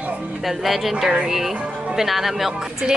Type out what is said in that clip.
The legendary banana milk. Today